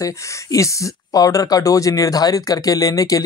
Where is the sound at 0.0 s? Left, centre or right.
Left.